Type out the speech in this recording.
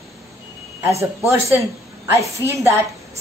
As a person, I feel that